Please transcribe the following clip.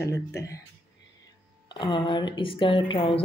लगता है। और इसका ट्राउज़र।